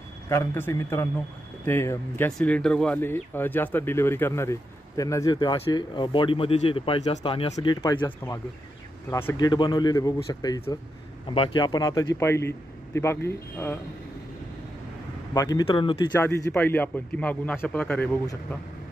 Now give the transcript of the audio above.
कारण कसं आहे मित्रांनो, ते गॅस सिलेंडरवाले जे असतात डिलिव्हरी करणारे, त्यांना जे ते असे बॉडीमध्ये जे ते पाहिजे असतं आणि असं गेट पाहिजे असतं मागं, तर असं गेट बनवलेलं बघू शकता हिचं. बाकी आपण आता जी पाहिली ती बाकी मित्रांनो तिच्या आधी जी पाहिली आपण ती मागून अशा प्रकारे बघू शकता.